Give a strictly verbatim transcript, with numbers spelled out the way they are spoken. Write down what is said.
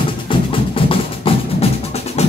(no speech)